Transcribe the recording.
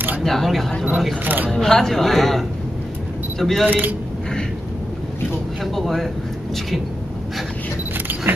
아니야, 아니야, 하지 마. 하지 마. 왜? 저 민현이 또 햄버거 해. 치킨.